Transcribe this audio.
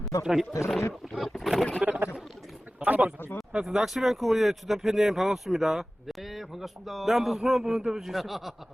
낚시뱅크 우리 주 대표님 반갑습니다. 네, 반갑습니다. 네, 한번 손 한번 흔들어 주시죠.